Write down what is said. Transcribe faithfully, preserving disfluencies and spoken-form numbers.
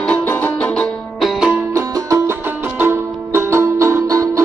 (no speech)